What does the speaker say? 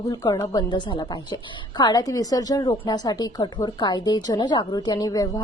करणं बंद झालं पाहिजे. खाड्यात विसर्जन रोखण्यासाठी कठोर कायदे, जनजागृती आणि व्यवहार.